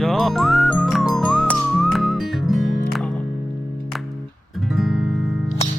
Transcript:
(no speech)